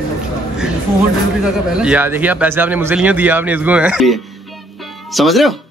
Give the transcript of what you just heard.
400 rupees का balance. यार देखिए आप पैसे आपने मुझे लिए दिए, आपने इसको है। समझ रहे हो?